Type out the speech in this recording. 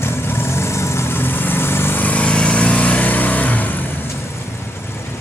(no speech)